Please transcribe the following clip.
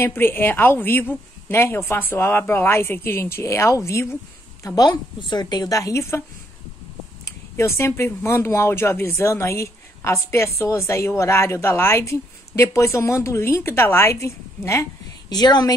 Sempre é ao vivo, né? Eu abro a live aqui, gente, é ao vivo, tá bom? O sorteio da rifa. Eu sempre mando um áudio avisando aí as pessoas aí o horário da live. Depois eu mando o link da live, né? Geralmente.